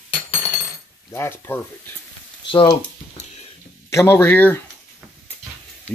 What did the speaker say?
That's perfect. So come over here.